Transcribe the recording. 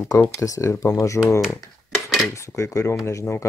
Kauptis ir pamažu su kai kuriom nežinau ką.